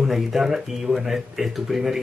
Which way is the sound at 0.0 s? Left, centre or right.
Centre.